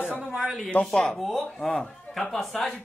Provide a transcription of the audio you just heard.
Do mar ali. Ele Então fala. chegou com a passagem.